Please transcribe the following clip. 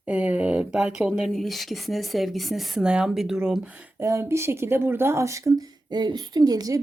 Belki onların ilişkisini, sevgisini sınayan bir durum. Bir şekilde burada aşkın üstün geleceği.